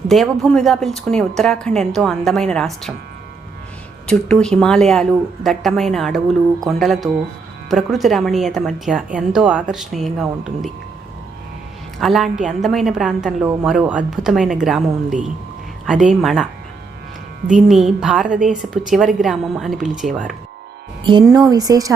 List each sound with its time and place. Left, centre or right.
0.1 s speech: centre
4.0 s speech: centre
11.9 s speech: centre
17.7 s speech: centre
21.0 s speech: centre